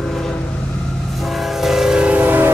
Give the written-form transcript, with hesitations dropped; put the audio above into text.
(no speech)